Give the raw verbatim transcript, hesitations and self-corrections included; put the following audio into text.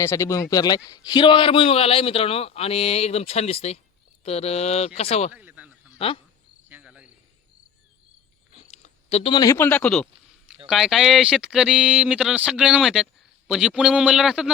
यासाठी भुईमुग पेरलाय. हिरवागार भुईमुग आलाय मित्रांनो आणि एकदम छान दिसतंय. तर अं, कसा वा हां, तर तुम्हाला हे पण दाखवतो काय काय शेतकरी मित्रांनो सगळ्यांना माहित आहेत, पण जे पुणे मुंबईला राहतात ना.